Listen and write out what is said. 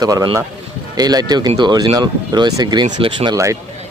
পারবেন না। এই লাইটটিও কিন্তু অরিজিনাল রয়েছে, গ্রিন সিলেকশনের লাইট।